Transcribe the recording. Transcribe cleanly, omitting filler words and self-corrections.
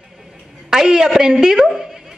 Ahí he aprendido.